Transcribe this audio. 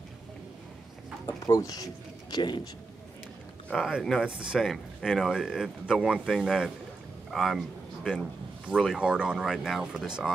Approach change? No, it's the same. You know, the one thing that I'm been really hard on right now for this